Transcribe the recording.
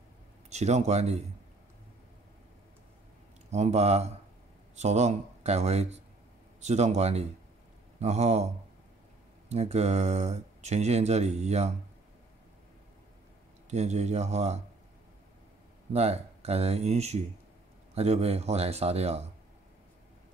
启动管理，我们把手动改回自动管理，然后那个权限这里一样，电追交换，赖改成允许，它就被后台杀掉了。